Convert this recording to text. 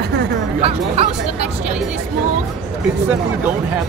How's the texture? Is it smooth? It certainly don't have